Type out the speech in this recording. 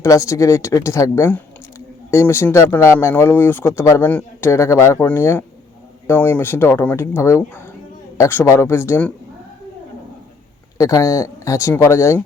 প্লাস্টিকের এই ট্রেটি থাকবে। এই মেশিনটা আপনারা ম্যানুয়ালও ইউজ করতে পারবেন ট্রেটাকে বার করে নিয়ে, এবং এই মেশিনটা অটোমেটিকভাবেও 112 পিস ডিম এখানে হ্যাচিং করা যায়।